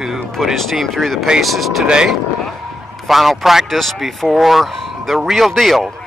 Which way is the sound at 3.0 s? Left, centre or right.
Centre.